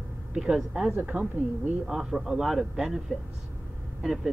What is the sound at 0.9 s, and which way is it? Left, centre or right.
Speech, right.